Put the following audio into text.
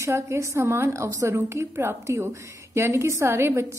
के समान अवसरों की प्राप्ति हो, यानी कि सारे बच्चे।